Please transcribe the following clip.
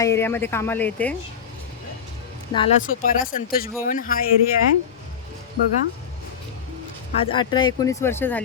एरियामध्ये कामाला येते. नालासोपारा संतोष भवन हा एरिया आहे बघा. आज 18-19 वर्ष झाली.